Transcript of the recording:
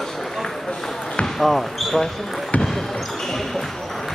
Ah, Clancy?